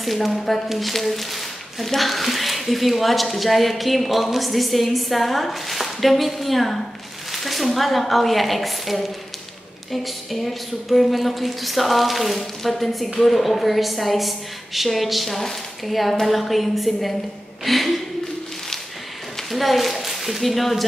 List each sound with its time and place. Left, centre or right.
0.0 s speech: centre
10.3 s speech: centre
19.5 s speech: centre